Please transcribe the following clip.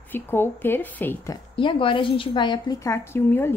Ficou perfeita. E agora, a gente vai aplicar aqui o miolinho.